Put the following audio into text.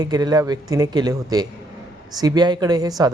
गेलेल्या व्यक्तीने केले होते. सीबीआयकडे हे सादर.